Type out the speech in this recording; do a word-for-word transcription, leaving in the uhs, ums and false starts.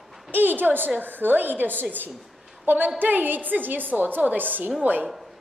义就是合宜的事情。我们对于自己所做的行为。